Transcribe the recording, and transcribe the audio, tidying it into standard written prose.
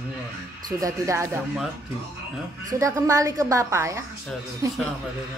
Sudah tidak ada. Mati. Ya? Sudah kembali ke Bapak ya? Ya, sama dengan.